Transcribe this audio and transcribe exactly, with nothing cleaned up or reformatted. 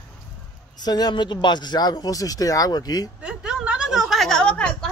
Saneamento básico, assim, água, vocês têm água aqui? Não tenho nada não, carregar, eu carrego.